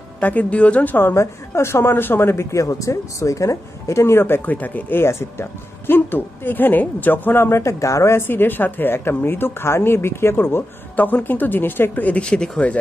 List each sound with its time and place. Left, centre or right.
0.2 s a woman's voice: centre